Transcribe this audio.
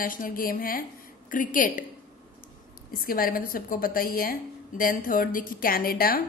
National game है cricket, इसके बारे में तो सबको पता ही है। Then third देखिए कनाडा।